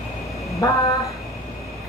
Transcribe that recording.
Brr.